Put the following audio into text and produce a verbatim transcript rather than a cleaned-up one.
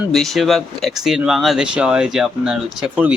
বেশিরভাগ অ্যাক্সিডেন্ট বাংলাদেশে হয় যে আপনার হচ্ছে ফোর।